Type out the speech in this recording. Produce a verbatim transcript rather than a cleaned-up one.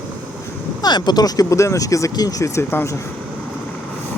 А, і потрошки будиночки закінчуються, і там вже.